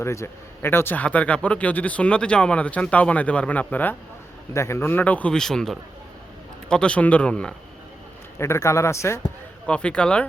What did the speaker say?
এই যে এটা হচ্ছে হাতার কাপড়। কেউ যদি সুন্নতি জামা বানাতে চান তাও বানাইতে পারবেন আপনারা। দেখেন রন্নাটাও খুবই সুন্দর, কত সুন্দর রন্না। এটার কালার আছে কফি কালার।